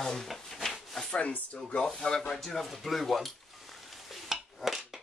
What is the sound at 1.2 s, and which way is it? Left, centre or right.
Speech, left.